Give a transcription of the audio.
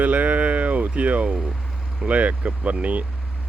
ไปแล้วเที่ยว แรกกับวันนี้